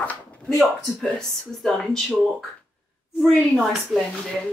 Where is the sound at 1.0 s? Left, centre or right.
Centre.